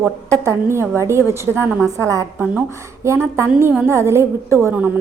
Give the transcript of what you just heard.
ஒட்டை தண்ணியை வடிய வச்சுட்டு தான் அந்த மசாலா ஆட் பண்ணணும். ஏன்னா தண்ணி வந்து அதிலே விட்டு வரும். நம்ம.